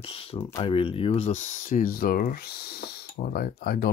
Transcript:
So I will use a scissors, but I don't.